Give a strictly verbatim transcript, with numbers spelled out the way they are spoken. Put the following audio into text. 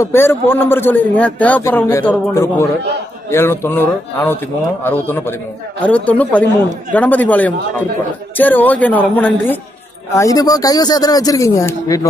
பேரு phone number சொல்லிருங்க, தேவைப்படுறவங்க தொடர்பு. திருப்பூர் எழுநூத்தி தொண்ணூறு நானூத்தி மூணு அறுபத்தொன்னு பதிமூணு. அறுபத்தொன்னு பதிமூணு, கணபதிபாளையம், திருப்பூர். சரி, ஓகேண்ணா, ரொம்ப நன்றி. இது போக கைவசம் எத்தனை வச்சிருக்கீங்க? வீட்டில்.